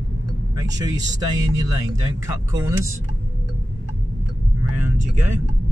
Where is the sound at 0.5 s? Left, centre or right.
Centre.